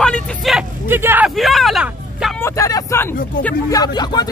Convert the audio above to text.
Politisyen ki gen avyon yo la, k ap monte desann, ki pou yo.